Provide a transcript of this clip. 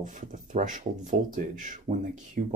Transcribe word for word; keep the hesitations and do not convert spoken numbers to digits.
For the threshold voltage when the cue